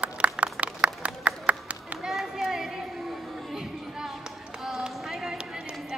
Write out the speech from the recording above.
안녕하세요, 에린입니다. Hi guys, my name is